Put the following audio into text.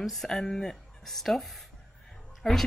And stuff. I reached.